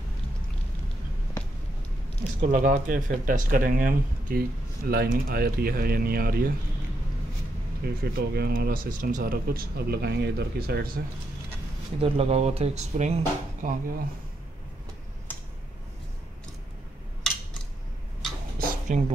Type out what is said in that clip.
इसको लगा के फिर टेस्ट करेंगे हम कि लाइनिंग आ रही है या नहीं आ रही है। फिर फिट हो गया हमारा सिस्टम सारा कुछ। अब लगाएंगे इधर की साइड से। इधर लगा हुआ था एक स्प्रिंग, कहाँ गया स्प्रिंग?